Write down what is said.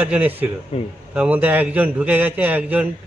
চারজন এসেছিল, তার মধ্যে একজন ঢুকে গেছে, একজন।